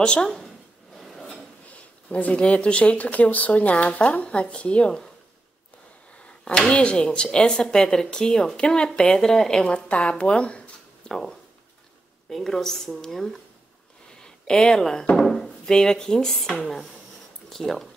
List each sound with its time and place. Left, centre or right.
0.0 s a woman's voice: centre
0.9 s filing: centre
2.0 s speech: left
6.2 s speech: centre
9.7 s speech: left
11.1 s speech: centre